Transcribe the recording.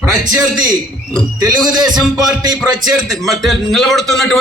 ప్రత్యర్థి తెలుగుదేశం పార్టీ ప్రత్యర్థి నిలబడుతున్నటువంటి.